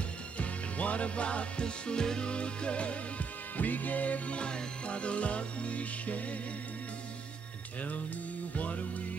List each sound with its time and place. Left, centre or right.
0.4 s music: left
4.4 s music: left
8.5 s music: left